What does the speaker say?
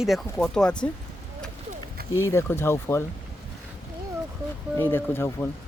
এই দেখো কত আছে, এই দেখো ঝাউ ফল, এই দেখো ঝাউ ফল।